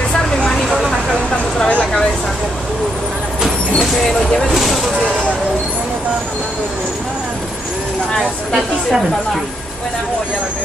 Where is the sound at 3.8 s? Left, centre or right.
Centre.